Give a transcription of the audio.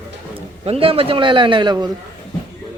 வெங்காயம் பச்சை மிளகாய் எல்லாம் என்ன விலை போகுது?